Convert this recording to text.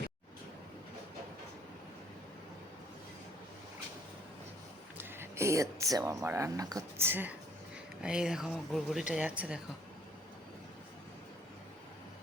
এই হচ্ছে আমার মা রান্না করছে। এই দেখো আমার গুড়গুড়িটা যাচ্ছে, দেখো।